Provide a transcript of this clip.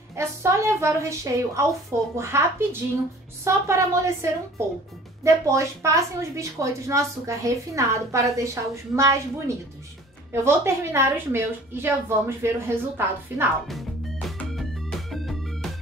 É só levar o recheio ao fogo rapidinho, só para amolecer um pouco. Depois, passem os biscoitos no açúcar refinado para deixá-los mais bonitos. Eu vou terminar os meus e já vamos ver o resultado final.